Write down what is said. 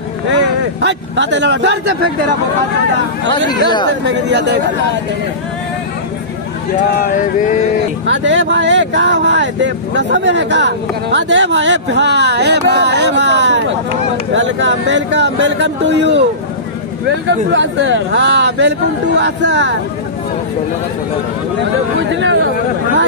हट बात है, डर से फेंक दे रहा बोका, डर से फेंक दिया देख। क्या है बे? हाँ दे भाई, का भाई दे नशा में है का? हाँ दे भाई, ए भाई, ए भाई, ए भाई, welcome welcome welcome to you, welcome to Asar. हाँ welcome to Asar.